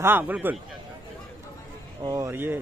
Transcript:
हाँ बिल्कुल। और ये।